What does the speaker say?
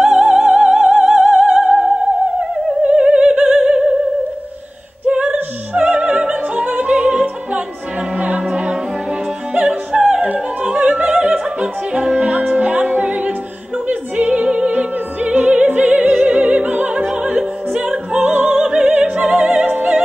Der schönen Zunge Bild hat ganz ihr Herz erfüllt. Der schönen Zunge Bild hat ganz ihr Herz erfüllt. Nun sehen Sie sie überall, sehr komisch ist.